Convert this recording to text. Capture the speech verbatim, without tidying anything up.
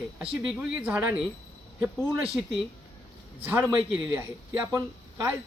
अशी वेगवेगळी झाडांनी हे पूर्ण शेती झाडमय केलेली आहे. की आपण काय.